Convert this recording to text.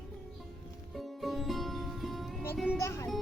বেগুন দেখাই।